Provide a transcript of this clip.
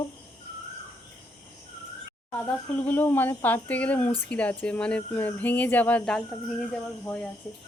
সাদা ফুলগুলো মানে পাড়তে গেলে মুশকিল আছে, মানে ভেঙে যাওয়ার, ডালটা ভেঙে যাওয়ার ভয় আছে।